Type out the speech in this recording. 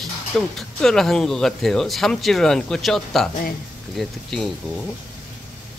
좀 특별한 것 같아요. 삶지를 않고 쪘다. 네. 그게 특징이고.